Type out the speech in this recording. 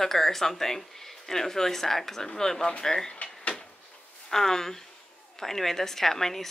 Took her or something, and it was really sad because I really loved her. But anyway, this cat, my niece